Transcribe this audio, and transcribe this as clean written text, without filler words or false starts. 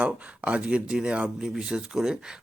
আজকের দিনে আপনি বিশেষ করে।